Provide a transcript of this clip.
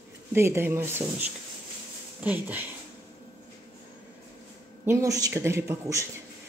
Доедай, мое солнышко. Доедай. Немножечко дали покушать.